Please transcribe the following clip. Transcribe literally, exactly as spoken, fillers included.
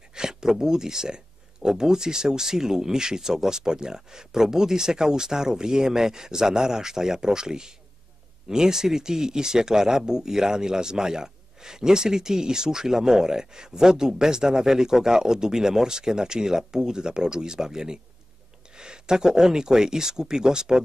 Probudi se, obuci se u silu, mišico gospodnja, probudi se kao u staro vrijeme za naraštaja prošlih. Nijesi li ti isjekla rabu i ranila zmaja? Njesi li ti isušila more, vodu bezdana velikoga od dubine morske načinila put da prođu izbavljeni? Tako oni koje iskupi Gospod.